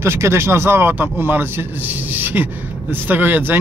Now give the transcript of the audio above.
Ktoś kiedyś na zawał tam umarł z tego jedzenia.